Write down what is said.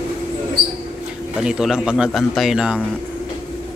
Ganito lang pag nag-antay ng